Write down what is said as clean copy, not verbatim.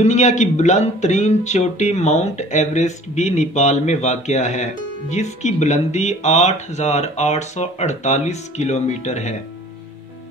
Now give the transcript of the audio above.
दुनिया की बुलंद तरीन चोटी माउंट एवरेस्ट भी नेपाल में वाक़ है, जिसकी बुलंदी 8,848 किलोमीटर है।